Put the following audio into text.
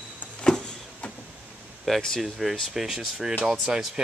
Back seat is very spacious for your adult size.